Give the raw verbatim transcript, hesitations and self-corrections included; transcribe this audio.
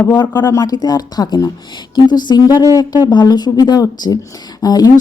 ব্যবহার করা মাটিতে আর থাকে না। কিন্তু সিন্ডারের একটা ভালো সুবিধা হচ্ছে ইউজ।